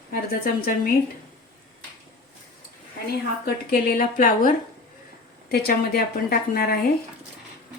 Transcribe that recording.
अर्धा चमचा मीठ आणि हा कट केलेला फ्लावर त्याच्यामध्ये आपण टाकणार आहे.